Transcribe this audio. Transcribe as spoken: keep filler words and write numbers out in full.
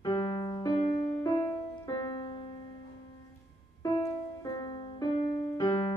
(no speech)